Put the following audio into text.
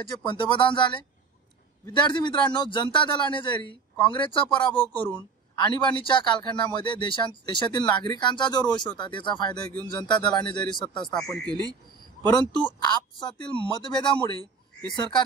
पंतप्रधान झाले. विद्यार्थी मित्रांनो, जनता दलाने जरी काँग्रेसचा पराभव करून आणीबाणीच्या कालखंडामध्ये देशातील नागरिकांचा जो रोष होता त्याचा फायदा घेऊन जनता दलाने जरी सत्ता स्थापन केली, परंतु आपसातील मतभेदामुळे हे सरकार.